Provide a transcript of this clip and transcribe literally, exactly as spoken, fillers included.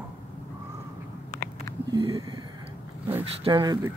Yeah, I extended the